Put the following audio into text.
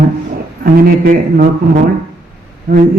അങ്ങനെയൊക്കെ നോക്കുമ്പോൾ.